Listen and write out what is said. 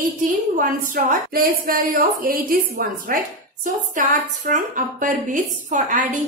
18 ones rod, place value of 8 is ones, right? So starts from upper bits for adding.